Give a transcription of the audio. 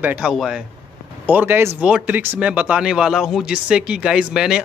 बैठा हुआ है। और गाइज़ वो ट्रिक्स मैं बताने वाला हूँ जिससे कि गाइज़ मैंने